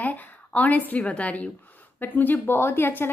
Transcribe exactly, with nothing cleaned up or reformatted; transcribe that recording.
है, ऑनेस्टली बता रही हूँ, बट मुझे बहुत ही अच्छा लगा।